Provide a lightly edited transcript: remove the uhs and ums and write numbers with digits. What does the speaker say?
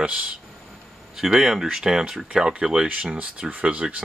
See, they understand through calculations, through physics.